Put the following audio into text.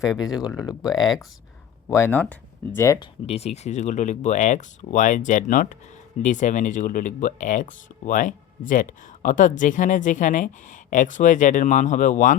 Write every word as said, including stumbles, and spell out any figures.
Five is equal to লিখবো X Y naught Z, D six is equal to লিখবো X Y Z naught, D seven is equal to লিখবো x Y Z. অর্থাৎ যেখানে যেখানে x Y জেডের মান হবে one.